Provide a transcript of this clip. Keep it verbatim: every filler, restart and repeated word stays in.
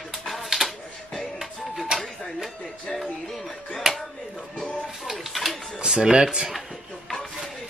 Select.